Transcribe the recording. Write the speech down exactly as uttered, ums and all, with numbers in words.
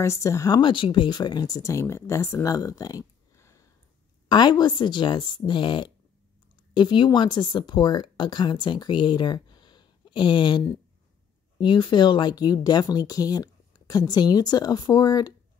As to how much you pay for entertainment, that's another thing. I would suggest that if you want to support a content creator and you feel like you definitely can't continue to afford